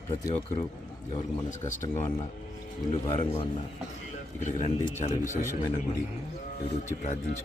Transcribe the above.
ప్రతి ఒక్కరూ ఎవరికి మనసు కష్టంగా ఉన్నా, గుండె భారంగా ఉన్నా ఇక్కడికి రండి. చాలా విశేషమైన గుడి. ఇక్కడ వచ్చి ప్రార్థించు.